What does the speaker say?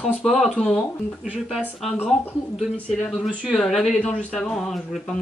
Transport à tout moment. Donc je passe un grand coup d'eau micellaire. Donc je me suis lavé les dents juste avant, hein, je voulais pas.